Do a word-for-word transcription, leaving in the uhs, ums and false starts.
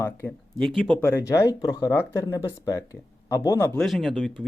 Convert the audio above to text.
Які попереджають про характер небезпеки або наближення до відповідної.